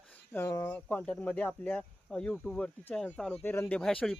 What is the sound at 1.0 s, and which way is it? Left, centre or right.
Speech, left.